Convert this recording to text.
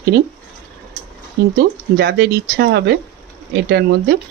Cream, কিন্তু যাদের ইচ্ছা হবে এটার মধ্যে।